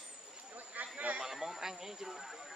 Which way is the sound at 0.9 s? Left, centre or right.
Right.